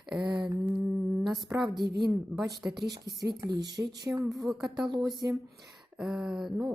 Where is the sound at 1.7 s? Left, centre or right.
Right.